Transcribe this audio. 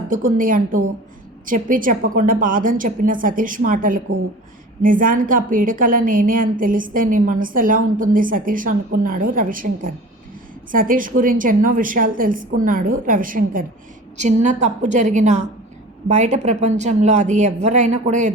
సర్దుకుంది అంటూ చెప్పి చెప్పకుండా బాధని చెప్పిన సతీష్ మాటలకు నిజానికి ఆ పీడకల నేనే అని తెలిస్తే నీ మనసు ఎలా ఉంటుంది సతీష్ అనుకున్నాడు రవిశంకర్. సతీష్ గురించి ఎన్నో విషయాలు తెలుసుకున్నాడు రవిశంకర్. చిన్న తప్పు జరిగినా బయట ప్రపంచంలో అది ఎవరైనా కూడా.